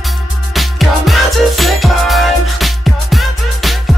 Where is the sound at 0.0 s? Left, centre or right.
Centre.